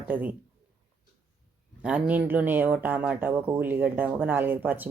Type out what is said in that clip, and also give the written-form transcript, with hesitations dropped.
పట్టదు. అన్నింట్లోనే ఓ టమాటా, ఒక ఉల్లిగడ్డ, ఒక నాలుగైదు పచ్చి.